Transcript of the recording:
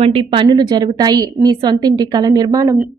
వంటి పనులు జరుగుతాయి. మీ సొంతింటి కల నిర్మాణం.